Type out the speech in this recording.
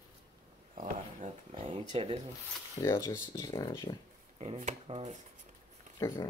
A lot of nothing, man. You check this one? Yeah, just energy. Energy cards. Doesn't.